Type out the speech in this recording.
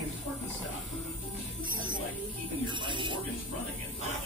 Important stuff. Like keeping your vital organs running and.